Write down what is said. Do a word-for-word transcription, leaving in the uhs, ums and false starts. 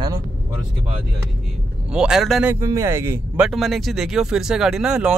है ना, और उसके बाद ही आ रही थी वो एरोडायनेमिक में भी आएगी। बट मैंने एक चीज़ देखी, वो फिर से गाड़ी ना लॉन्च।